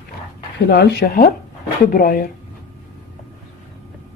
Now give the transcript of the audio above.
خلال شهر فبراير.